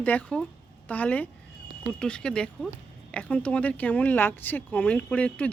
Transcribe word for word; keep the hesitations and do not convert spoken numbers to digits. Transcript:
দেখো তাহলে কুট্টুসকে দেখো, এখন তোমাদের কেমন লাগছে কমেন্ট করে একটু।